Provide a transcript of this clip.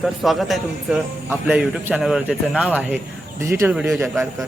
तर स्वागत आहे तुमचं आपल्या यूट्यूब चॅनलवर, ज्याचं नाव आहे डिजिटल व्हिडिओ जयपालकर.